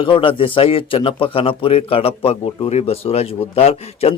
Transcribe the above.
Gowda Desai, Channappa Khanapure, Kadappa Goturi, Basavaraj Huddar,